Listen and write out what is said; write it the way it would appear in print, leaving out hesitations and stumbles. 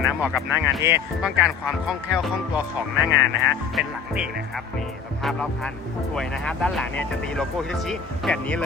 นะเหมาะกับหน้างานที่ต้องการความคล่องแคล่วคล่องตัวของหน้างานนะฮะเป็นหลักนั่นเองนะครับนี่สภาพรอบคันสวยนะครับด้านหลังเนี่ยจะตีโลโก้ฮิตาชิแบบนี้เลย